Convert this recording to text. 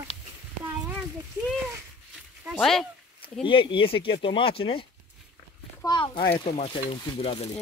Tá essa aqui. Tá Ué? E esse aqui é tomate, né? Qual? Ah, é tomate aí, um pendurado ali.